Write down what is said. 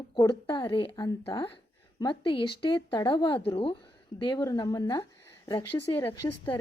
ಕೊಡ್ತಾರೆ ಅಂತ. ಮತ್ತು ಎಷ್ಟೇ ತಡವಾದರೂ ದೇವರು ನಮ್ಮನ್ನು ರಕ್ಷಿಸೇ ರಕ್ಷಿಸ್ತಾರೆ.